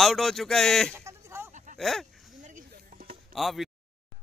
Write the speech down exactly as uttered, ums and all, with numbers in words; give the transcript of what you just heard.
Out हो चुका है। हाँ।